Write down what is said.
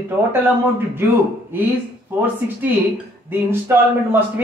Total amount due is 460. The installment must be.